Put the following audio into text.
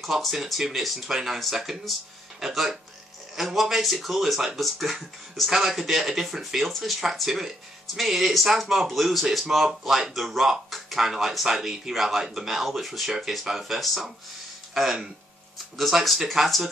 Clocks in at 2 minutes and 29 seconds. And what makes it cool is like there's kind of like a different feel to this track to it. To me, it sounds more bluesy. It's more like the rock kind of like side of the EP rather like the metal, which was showcased by the first song. There's like staccato.